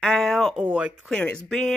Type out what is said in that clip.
aisle or clearance bin.